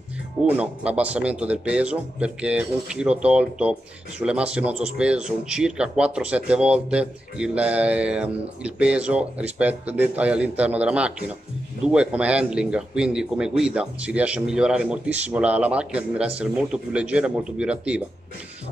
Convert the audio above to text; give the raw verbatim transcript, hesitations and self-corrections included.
Uno, l'abbassamento del peso, perché un chilo tolto sulle masse non sospese sono circa quattro sette volte il, ehm, il peso rispetto all'interno della macchina. Due, come handling, quindi come guida si riesce a migliorare moltissimo la, la macchina, tenderà a essere molto più leggera e molto più reattiva.